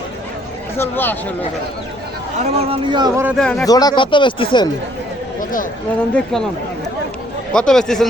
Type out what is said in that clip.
জোড়া কত বেচতেছেন? কত বেচতেছেন?